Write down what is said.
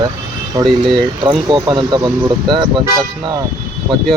ನೋಡಿ, ಇಲ್ಲಿ trunk open ಅಂತ ಬಂದ್ಬಿಡುತ್ತೆ. ಬಂದ ತಕ್ಷಣ ಮಧ್ಯ.